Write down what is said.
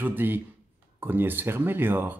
De conhecer melhor.